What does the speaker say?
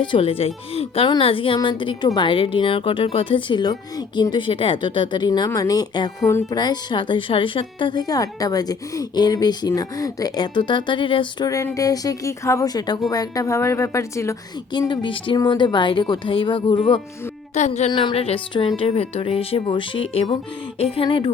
চলে যাই, কারণ আজকে আমাদের একটু বাইরে ডিনার করার কথা ছিল, কিন্তু সেটা এত তাড়াতাড়ি না, মানে এখন প্রায় 7:30 থেকে 8টা বাজে, এর বেশি না। তো এত তাড়াতাড়ি রেস্টুরেন্টে এসে কি খাবো সেটা খুব একটা ভাবার ব্যাপার ছিল, কিন্তু বৃষ্টির মধ্যে বাইরে কোথায় বা ঘুরবো, তার জন্য আমরা রেস্টুরেন্টের ভেতরে এসে বসি এবং এখানে।